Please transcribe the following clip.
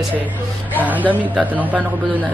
Kasi ang dami nagtatanong, paano ko ba ito na